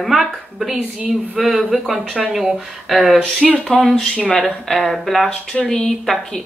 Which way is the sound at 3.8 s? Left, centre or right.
Centre.